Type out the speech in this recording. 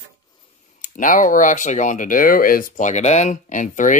Now what we're actually going to do is plug it in 3,